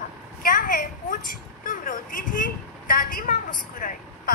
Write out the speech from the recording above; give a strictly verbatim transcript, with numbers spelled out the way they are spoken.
क्या है, पूछ, तुम रोती थी? दादी माँ मुस्कुराई।